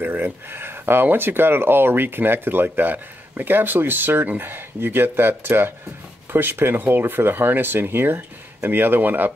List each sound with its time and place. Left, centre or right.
0.0 s speech: right